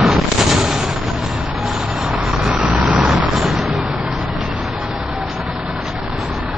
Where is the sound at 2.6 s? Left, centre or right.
Right.